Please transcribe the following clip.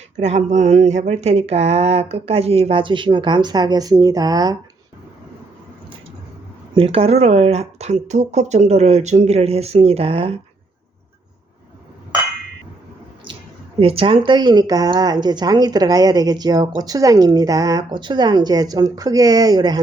그래 한번 해볼 테니까 끝까지 봐주시면 감사하겠습니다. 밀가루를 한 2컵 정도를 준비를 했습니다. 네, 장떡이니까 이제 장이 들어가야 되겠죠. 고추장입니다. 고추장 이제 좀 크게 요래.